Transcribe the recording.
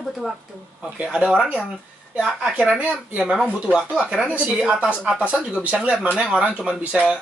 Butuh waktu. Oke, ada orang yang ya akhirnya ya memang butuh waktu, akhirnya si Itu butuh waktu. Atasan juga bisa ngeliat mana yang orang cuma bisa.